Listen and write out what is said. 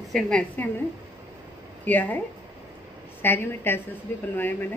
Mix and match से हमने किया है। साड़ी में टैसल्स भी बनवाए मैंने।